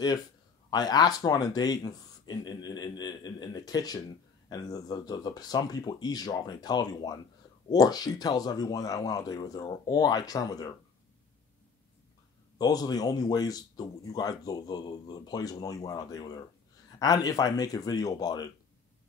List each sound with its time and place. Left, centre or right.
0.7 s speech: centre
12.5 s speech: centre